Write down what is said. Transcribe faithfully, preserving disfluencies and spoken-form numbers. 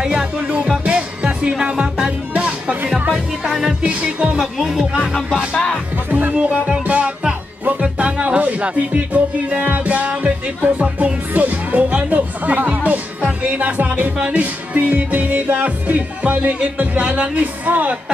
Kaya lumaki kasi na matanda. Pag sinampal kita ng titi ko, magmumukha kang bata. Magmumukha kang bata, huwag kang tanga hoy. Titi ko ginagamit ito sa pungsoy. O ano, titi mo, tangina sa akin panis. Titi ni Dusky, maliit naglalangis. Oh,